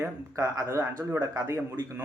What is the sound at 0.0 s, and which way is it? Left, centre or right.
Speech, right.